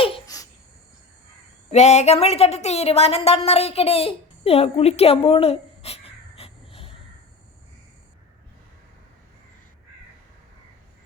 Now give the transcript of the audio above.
വേഗം വിളിച്ചിട്ട് തീരുമാനം എന്താണെന്ന് അറിയിക്കടേ. ഞാൻ കുളിക്കാൻ പോണ്.